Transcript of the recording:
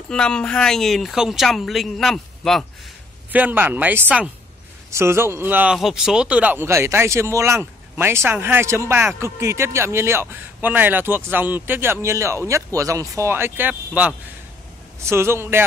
Năm 2005. Vâng, phiên bản máy xăng, sử dụng hộp số tự động gẩy tay trên vô lăng, máy xăng 2.3 cực kỳ tiết kiệm nhiên liệu. Con này là thuộc dòng tiết kiệm nhiên liệu nhất của dòng Ford Escape. Vâng, sử dụng đèn.